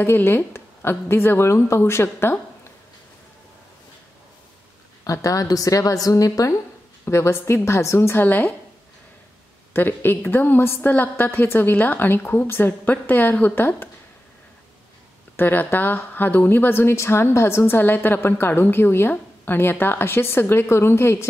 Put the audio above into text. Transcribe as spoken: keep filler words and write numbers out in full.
गेलेत, अगदी जवळून पाहू शकता. आता दुसऱ्या बाजूने पण व्यवस्थित भाजून झालाय. तर एकदम मस्त लागतात हे चवीला आणि खूप झटपट तयार होतात. तर आता हा दोन्ही बाजूने छान भाजून झालाय, तर आपण काढून घेऊया. आणि आता असेच सगळे करून घ्यायचे.